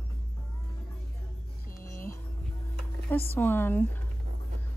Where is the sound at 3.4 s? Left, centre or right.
Centre.